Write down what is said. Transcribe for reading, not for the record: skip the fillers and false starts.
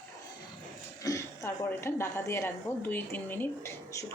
তারপর এটা ঢাকা দিয়ে রাখবো 2-3 মিনিট।